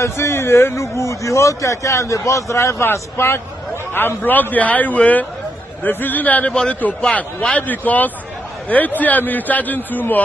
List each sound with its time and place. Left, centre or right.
0.0 s a man's voice: left
6.5 s a man's voice: centre
7.6 s a man's voice: left